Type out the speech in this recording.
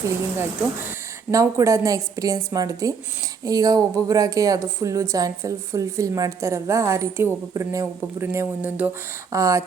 Feeling ಆಯಿತು. ನಾವು ಕೂಡ ಅದನ್ನ ಎಕ್ಸ್ಪೀರಿಯೆನ್ಸ್ ಮಾಡಿದ್ವಿ. ಈಗ ಒಬ್ಬೊಬ್ಬರಾಗೆ ಅದು full joint fulfil ಮಾಡ್ತಾರಲ್ವ, ಆ ರೀತಿ ಒಬ್ಬೊಬ್ಬರನ್ನೇ ಒಬ್ಬೊಬ್ಬರನ್ನೇ ಒಂದೊಂದು.